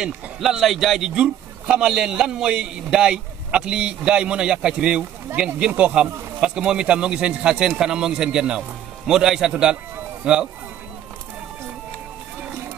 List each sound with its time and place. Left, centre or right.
0.0 s a man's voice: centre